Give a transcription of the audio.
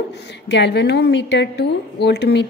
galvanometer to voltmeter.